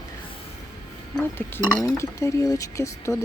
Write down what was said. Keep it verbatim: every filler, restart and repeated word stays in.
На такі маленькі тарілочки.